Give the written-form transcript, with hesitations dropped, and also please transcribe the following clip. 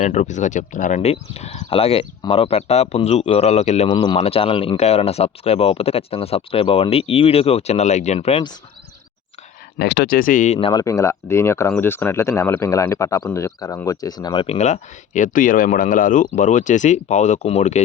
రూపీస్గా చెప్తున్నారండి. అలాగే మరో పెట్ట పుంజు వివరాల్లోకి వెళ్ళే ముందు మన ఛానల్ని ఇంకా ఎవరైనా సబ్స్క్రైబ్ అవ్వకపోతే ఖచ్చితంగా సబ్స్క్రైబ్ అవ్వండి. ఈ వీడియోకి ఒక చిన్న లైక్ చేయండి ఫ్రెండ్స్. నెక్స్ట్ వచ్చేసి నెమలి పింగళ. దీని యొక్క రంగు చూసుకున్నట్లయితే నెమలి పింగళ అండి. పట్టాపుంజు యొక్క రంగు వచ్చేసి నెమలి పింగళ. ఎత్తు 23 అంగుళాలు, బరువు వచ్చేసి పావు తక్కువ 3 కేజీలు.